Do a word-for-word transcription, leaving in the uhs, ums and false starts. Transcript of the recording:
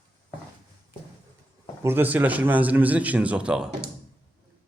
Burada isə yerləşir mənzilimizin ikinci otağı.